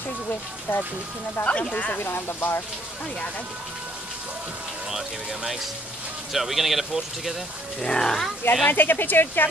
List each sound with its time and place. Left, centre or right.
0.3 s speech: left
1.4 s speech: left
2.0 s speech: left
4.9 s speech: centre
7.8 s speech: centre
8.6 s speech: left